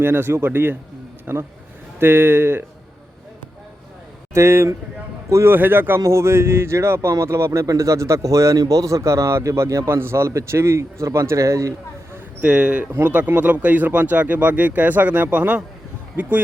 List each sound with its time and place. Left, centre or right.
0.0 s speech: right
4.4 s speech: right
6.0 s a man's voice: right
12.4 s speech: right